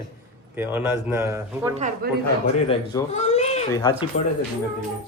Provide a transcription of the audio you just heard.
કે અનાજના શું કહેવાય? કોઠાર ભરી કોઠાર ભરી રાખજો, તો એ સાચી પડે છે ધીમે ધીમે.